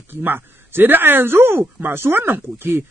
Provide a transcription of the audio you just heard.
Kima. Sai dai a yanzu masu wannan koke.